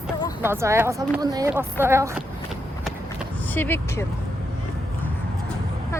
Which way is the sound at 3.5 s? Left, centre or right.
Centre.